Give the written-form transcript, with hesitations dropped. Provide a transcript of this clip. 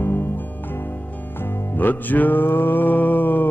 The judge.